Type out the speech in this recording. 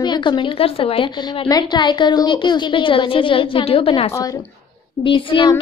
भी कमेंट कर सकते हैं। मैं ट्राई करूँगी कि उस पर जल्द से जल्द वीडियो बना सकूँ। BCM।